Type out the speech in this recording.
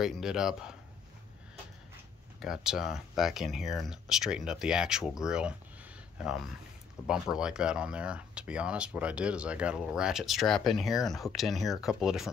Straightened it up. Got back in here and straightened up the actual grill. The bumper like that on there. To be honest, what I did is I got a little ratchet strap in here and hooked in here a couple of different